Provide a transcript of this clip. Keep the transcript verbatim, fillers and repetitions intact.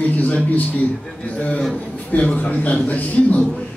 Эти записки э, в первых рядах достигнут.